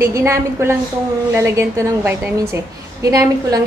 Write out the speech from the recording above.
Ginamit ko lang itong lalagyan to ng vitamins eh. Ginamit ko lang.